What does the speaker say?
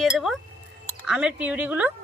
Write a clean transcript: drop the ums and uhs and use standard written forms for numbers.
দিয়ে দেবো আমের পিউরিগুলো।